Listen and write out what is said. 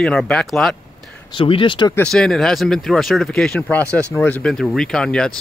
In our back lot. So we just took this in. It hasn't been through our certification process, nor has it been through recon yet.